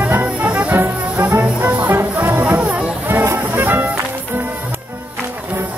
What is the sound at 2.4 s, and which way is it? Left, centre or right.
Music, right.